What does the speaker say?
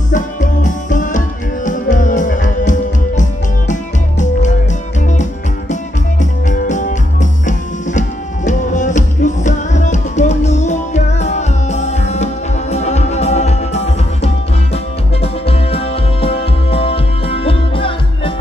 Acompañaba. Todas cruzaron Toluca. Un gran.